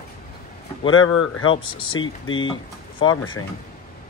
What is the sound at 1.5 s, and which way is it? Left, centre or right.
Speech, centre.